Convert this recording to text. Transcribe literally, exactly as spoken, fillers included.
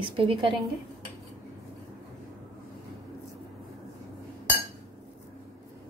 इस पे भी करेंगे।